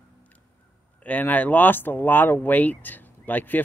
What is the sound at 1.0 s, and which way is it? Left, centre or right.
Speech, left.